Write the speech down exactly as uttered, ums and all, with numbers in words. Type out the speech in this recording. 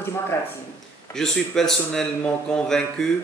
Демократии. Je suis personnellement convaincu.